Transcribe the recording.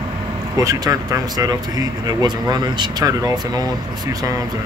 Well, she turned the thermostat up to heat and it wasn't running. She turned it off and on a few times and